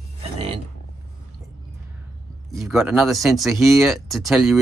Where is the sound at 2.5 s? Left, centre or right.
Centre.